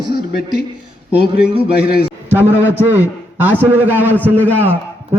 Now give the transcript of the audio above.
పెట్టి ఓపెనింగ్ బహిరంగ. తమరు వచ్చి ఆశీనులు కావాల్సిందిగా.